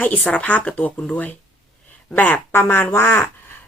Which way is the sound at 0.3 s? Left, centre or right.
Left.